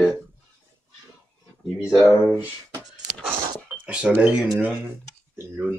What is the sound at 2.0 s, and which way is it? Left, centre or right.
Speech, left.